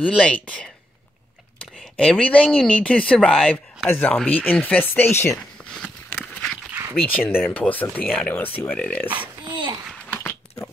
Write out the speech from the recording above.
Late. Everything you need to survive a zombie infestation. Reach in there and pull something out and we'll see what it is. Yeah.